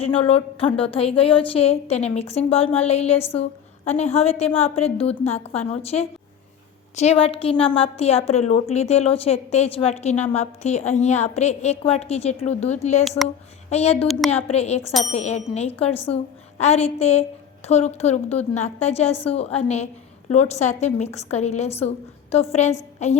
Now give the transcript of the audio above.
લોટ ઠંડો થઈ ગયો છે, તેને મિક્સિંગ બાઉલમાં લઈ લેશું અને હવે તેમાં આપણે દૂધ નાખવાનું છે. જે વાટકીના માપથી આપણે લોટ લીધેલો છે તે જ વાટકીના માપથી અહીંયા આપણે એક વાટકી જેટલું દૂધ લેશું. અહીંયા દૂધને આપણે એકસાથે એડ નહીં કરશું. આ રીતે થોડુંક થોડુંક દૂધ નાખતા જઈશું અને લોટ સાથે મિક્સ કરી લેશું. તો ફ્રેન્ડ્સ, અહીંયા